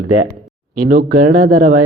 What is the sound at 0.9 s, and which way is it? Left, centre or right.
Speech, right.